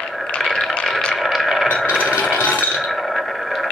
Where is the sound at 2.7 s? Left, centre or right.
Centre.